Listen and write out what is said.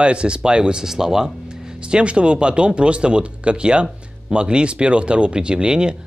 И спаиваются слова, с тем, чтобы вы потом просто вот, как я, могли с первого-второго предъявления.